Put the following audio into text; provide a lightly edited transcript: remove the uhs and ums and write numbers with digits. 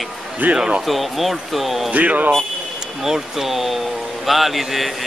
Giralo. Molto, molto, Giralo. Molto valide.